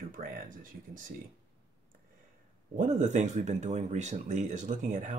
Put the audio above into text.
Brands, as you can see. One of the things we've been doing recently is looking at how